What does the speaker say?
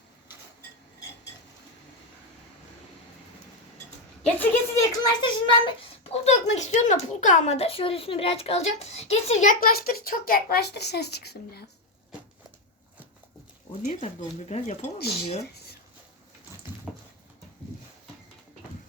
Getir getir, yakınlaştır. Şimdi ben bir pul dökmek istiyorum da pul kalmadı. Şöyle üstüne birazcık alacağım. Getir, yaklaştır, çok yaklaştır, ses çıksın biraz. O niye bende olmuyor? Ben yapamadım ya.